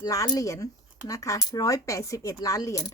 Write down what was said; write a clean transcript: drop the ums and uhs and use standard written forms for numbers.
ล้านเหรียญนะคะ181 ล้านเหรียญ